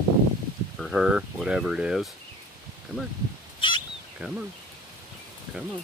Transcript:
Or her, whatever it is. Come on. Come on. Come on.